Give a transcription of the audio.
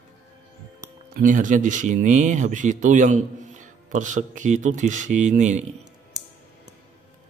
Ini harusnya di sini, habis itu yang persegi itu di sini nih.